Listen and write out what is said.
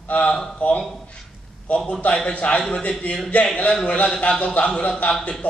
ของคนไทยไปฉายที่ประเทศจีนแย่งกันแล้วหน่วยราชการสองสามหน่วยราชการติดต่อ